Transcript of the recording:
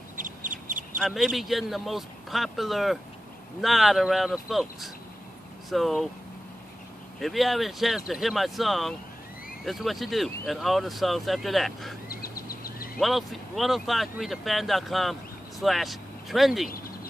I may be getting the most popular nod around the folks. So, if you have a chance to hear my song, this is what you do, and all the songs after that. 1053thefan.com/trending.